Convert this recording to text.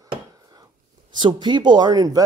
So people aren't investing.